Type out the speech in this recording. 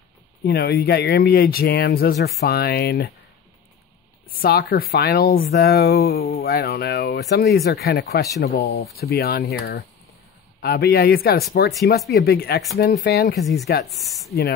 You know, you got your NBA Jams. Those are fine. Soccer Finals, though, I don't know. Some of these are kind of questionable to be on here. But yeah, he's got a sports. He must be a big X-Men fan because he's got, you know,